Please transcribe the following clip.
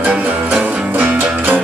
(no speech)